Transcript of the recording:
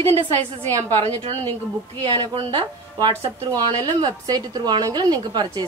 ഇതിന്റെ സൈസസ് ഞാൻ പറഞ്ഞിട്ടുണ്ട്. നിങ്ങൾക്ക് ബുക്ക് ചെയ്യാനെ കൊണ്ട് വാട്സപ്പ് ത്രൂ ആണെങ്കിലും വെബ്സൈറ്റ് ത്രൂ ആണെങ്കിലും നിങ്ങൾക്ക് പർച്ചേസ്.